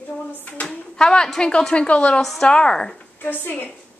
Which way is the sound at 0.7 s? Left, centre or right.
Centre.